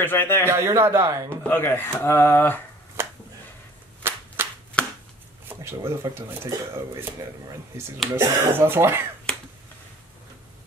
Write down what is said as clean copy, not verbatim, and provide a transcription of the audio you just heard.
Right there. Yeah, you're not dying. Okay, Actually, why the fuck didn't I take that? Oh, wait, no, never mind. These things are no sentinels, that's why.